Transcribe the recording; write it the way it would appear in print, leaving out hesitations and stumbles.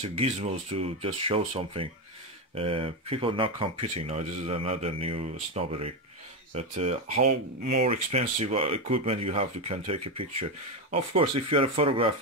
Gizmos to just show something. People are not competing now. This is another new snobbery. But how more expensive equipment you have to can take a picture. Of course, if you're a photographer.